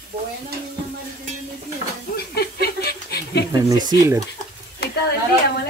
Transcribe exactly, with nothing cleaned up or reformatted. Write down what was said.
Bueno, niña Mari tiene misiles. Misiles. Y todo el día.